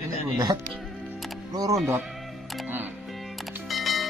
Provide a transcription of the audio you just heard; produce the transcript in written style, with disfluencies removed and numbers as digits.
Ini Ndot. Loro, Ndot.